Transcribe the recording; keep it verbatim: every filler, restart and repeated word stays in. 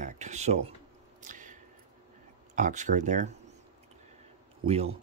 So, aux card there, wheel.